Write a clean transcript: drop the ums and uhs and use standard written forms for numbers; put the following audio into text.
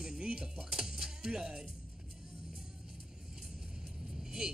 Even read the book. Blood. Hey.